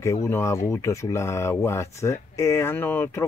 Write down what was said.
Che uno ha avuto sulla UAZ e hanno trovato.